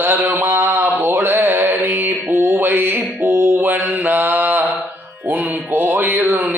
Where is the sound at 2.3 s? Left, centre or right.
Right.